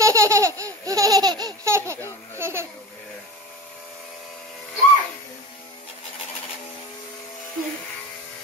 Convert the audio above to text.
And she's down her thing over here.